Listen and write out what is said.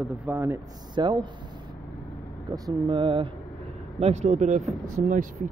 The van itself got some nice little bit of some nice features.